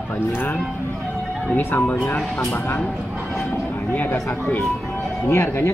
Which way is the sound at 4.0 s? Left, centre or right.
Left.